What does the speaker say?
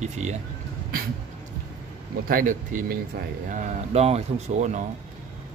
Chi phí này. Muốn thay được thì mình phải đo cái thông số của nó.